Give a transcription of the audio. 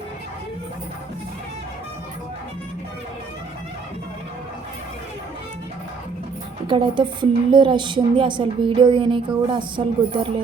ఇక్కడైతే full rush ఉంది. అసలు వీడియో తీయనీకి కూడా అస్సలు కుదరలేదు.